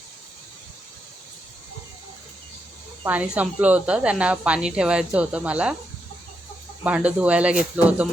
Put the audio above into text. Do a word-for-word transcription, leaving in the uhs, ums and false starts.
पाणी संपलं होतं, त्यांना पाणी ठेवायचं होतं मला. भांडं धुवायला घेतलं होतं.